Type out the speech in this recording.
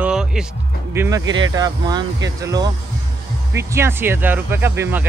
तो इस बीमा की रेट आप मान के चलो 85,000 रुपये का बीमा।